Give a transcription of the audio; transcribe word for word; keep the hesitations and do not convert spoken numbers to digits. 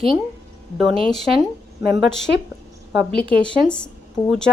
Donation, membership, publications, Pooja.